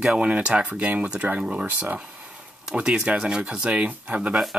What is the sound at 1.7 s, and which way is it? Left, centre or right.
Speech, right.